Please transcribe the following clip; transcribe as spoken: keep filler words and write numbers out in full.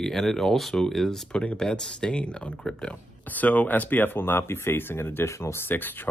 And it also is putting a bad stain on crypto. So S B F will not be facing an additional six charges.